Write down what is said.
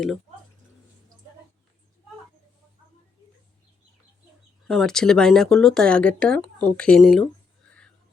আমার ছেলে বায়না করলো, তাই আগেরটা ও খেয়ে নিল।